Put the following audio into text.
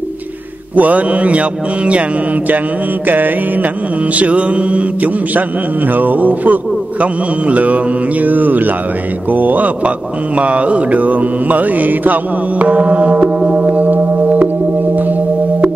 Quên nhọc nhằn chẳng kể nắng sương, chúng sanh hữu phước không lường, như lời của Phật mở đường mới thông.